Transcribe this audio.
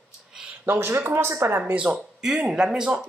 Donc, je vais commencer par la maison 1. La maison